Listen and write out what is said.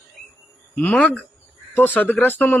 मग तो सदग्रस्त.